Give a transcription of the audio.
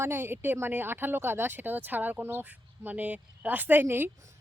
মানে আঠালো কাদা, সেটা তো ছাড়ার কোনো মানে রাস্তাই নেই।